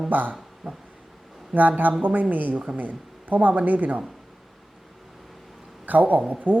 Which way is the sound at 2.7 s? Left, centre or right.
Right.